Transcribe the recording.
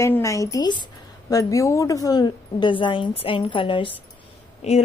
Nighties with beautiful designs and colors.